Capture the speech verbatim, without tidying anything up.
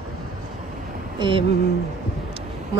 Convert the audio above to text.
Eh,